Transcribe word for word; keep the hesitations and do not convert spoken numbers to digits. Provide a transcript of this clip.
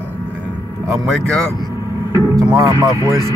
Man. I'm wake up tomorrow. My voice.